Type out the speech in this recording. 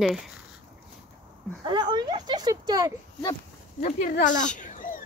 Ale on jeszcze szybciej zapierdala.